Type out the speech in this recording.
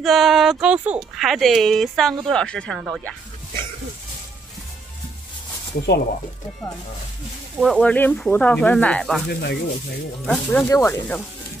这个高速还得3个多小时才能到家。都算了吧。我拎葡萄和奶吧。奶给我，奶给我。来，不用给我拎着吧。